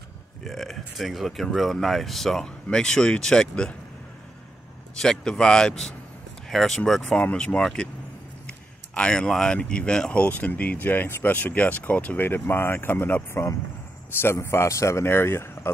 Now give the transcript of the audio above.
Yeah, things looking real nice. So make sure you check the vibes. Harrisonburg Farmers Market, Iron Line event host and DJ, special guest Cultivated Mind coming up from 757 area.